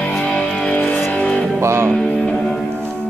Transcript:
Wow.